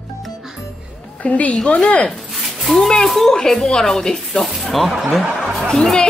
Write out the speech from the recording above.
근데 이거는 구매 후 개봉하라고 돼 있어. 어? 네? 구매.